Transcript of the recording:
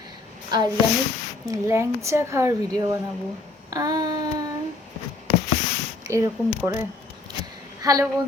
আজকে আমি ল্যাংচা খাওয়ার ভিডিও বানাবো, এরকম করে। হ্যালো।